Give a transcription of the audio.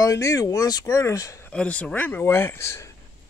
All you needed one squirt of the ceramic wax.